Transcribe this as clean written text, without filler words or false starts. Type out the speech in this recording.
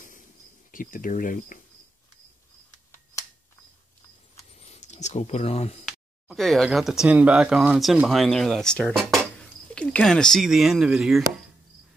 Keep the dirt out. Let's go put it on. Okay, I got the tin back on. It's in behind there, that starter. You can kind of see the end of it here.